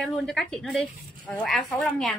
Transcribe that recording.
Luôn cho các chị nó đi. Rồi áo 65 ngàn.